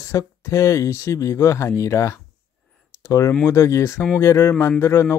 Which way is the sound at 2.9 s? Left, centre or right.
Left.